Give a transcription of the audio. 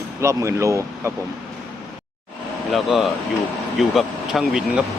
รอบ10,000 โลครับผม เราก็อยู่กับช่างวินครับ